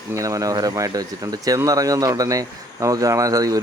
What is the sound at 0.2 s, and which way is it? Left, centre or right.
Speech, right.